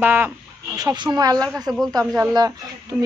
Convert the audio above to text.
বা সবসময় আল্লাহর কাছে বলতাম যে আল্লাহ তুমি।